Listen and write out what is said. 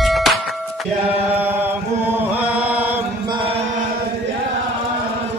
Ya Muhammad.